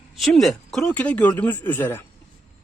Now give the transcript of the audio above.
Şimdi krokide gördüğümüz üzere.